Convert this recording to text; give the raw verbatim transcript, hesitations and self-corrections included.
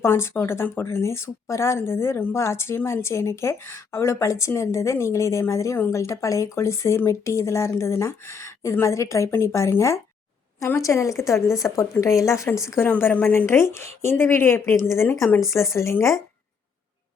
Bonds powder தான் போட்டிருந்தேன். சூப்பராக இருந்தது. ரொம்ப ஆச்சரியமாக இருந்துச்சு எனக்கே, அவ்வளோ பளிச்சுன்னு இருந்தது. நீங்களும் இதே மாதிரி உங்கள்கிட்ட பழைய கொலுசு, மெட்டி இதெல்லாம் இருந்ததுன்னா இது மாதிரி ட்ரை பண்ணி பாருங்கள். நம்ம சேனலுக்கு தொடர்ந்து சப்போர்ட் பண்ணுற எல்லா ஃப்ரெண்ட்ஸுக்கும் ரொம்ப ரொம்ப நன்றி. இந்த வீடியோ எப்படி இருந்ததுன்னு கமெண்ட்ஸில் சொல்லுங்கள்.